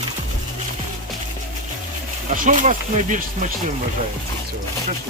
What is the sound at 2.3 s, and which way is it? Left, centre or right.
Speech, right.